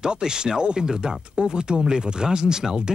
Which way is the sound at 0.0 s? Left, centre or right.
Right.